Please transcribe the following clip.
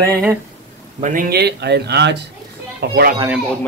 रहे हैं, बनेंगे। आज पकौड़ा खाने में बहुत।